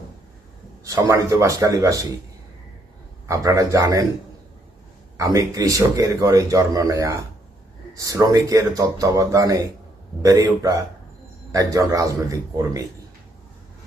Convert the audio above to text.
সম্মানিত বাঁশখালীবাসী, আপনারা জানেন আমি কৃষকের ঘরে জন্ম নেয়া, শ্রমিকের তত্ত্বাবধানে বেড়ে ওঠা একজন রাজনৈতিক কর্মী।